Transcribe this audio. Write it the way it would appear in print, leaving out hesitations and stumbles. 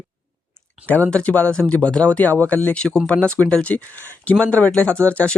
त्यानंतरची बाजार समिती भद्रावती, आवक आलेली 149 क्विंटलची, किमान दर भेटले 7400.